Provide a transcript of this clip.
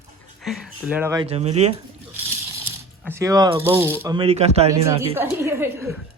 તો લેડો કાંઈ જમી લઈએ. આ સેવા બહુ અમેરિકા સ્ટાઇલની નાખી. કરી.